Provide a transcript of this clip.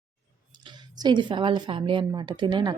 So ఇది వాళ్ళ family అనమాట. తినే నాకు.